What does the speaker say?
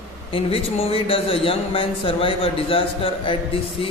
In which movie does a young man survive a disaster at the sea?